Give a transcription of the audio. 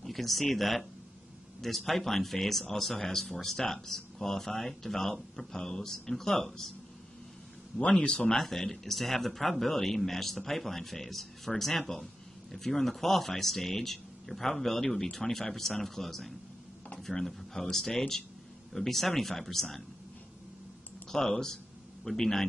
You can see that this pipeline phase also has four steps: qualify, develop, propose, and close. One useful method is to have the probability match the pipeline phase. For example, if you were in the qualify stage, your probability would be 25% of closing. If you're in the propose stage, it would be 75%. Close would be 90.